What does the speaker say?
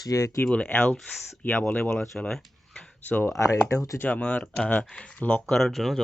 যে কি বলে অ্যালপস ইয়া বলা চলে। সো আর এটা হচ্ছে যে আমার লক করার জন্য।